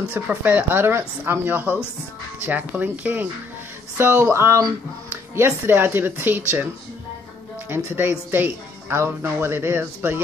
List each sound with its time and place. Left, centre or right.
0.1 s speech: right
4.0 s a sound: right
5.1 s speech: right
7.7 s speech: right